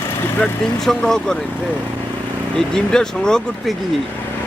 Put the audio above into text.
পিঁপড়ার ডিম সংগ্রহ করেন, এই ডিমটা সংগ্রহ করতে গিয়ে।